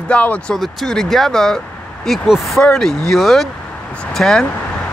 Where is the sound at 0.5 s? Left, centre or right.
Centre.